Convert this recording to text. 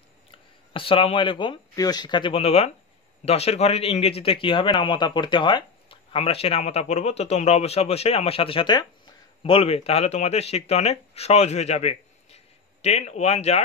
আসসালামু আলাইকুম প্রিয় শিক্ষার্থী বন্ধুগণ, দশের ঘরের ইংরেজিতে কীভাবে নামতা পড়তে হয় আমরা সে নামতা পড়ব। তো তোমরা অবশ্যই অবশ্যই আমার সাথে সাথে বলবে, তাহলে তোমাদের শিখতে অনেক সহজ হয়ে যাবে। 10 1 যা।